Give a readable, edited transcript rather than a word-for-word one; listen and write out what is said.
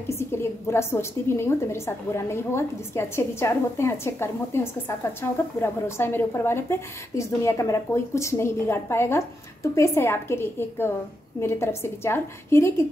किसी के लिए बुरा सोचती भी नहीं हूँ तो मेरे साथ बुरा नहीं होगा। कि जिसके अच्छे विचार होते हैं, अच्छे कर्म होते हैं, उसके साथ अच्छा होगा। पूरा भरोसा है मेरे ऊपर वाले पे, तो इस दुनिया का मेरा कोई कुछ नहीं बिगाड़ पाएगा। तो पेश है आपके लिए एक मेरे तरफ से विचार। हीरे की।